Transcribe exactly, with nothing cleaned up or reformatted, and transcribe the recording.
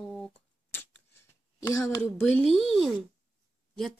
И говорю, блин, я